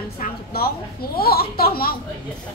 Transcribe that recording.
30ដងអូអស់តោះហ្មង។